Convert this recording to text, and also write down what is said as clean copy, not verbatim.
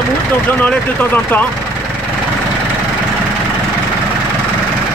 Mousse, donc j'en enlève de temps en temps.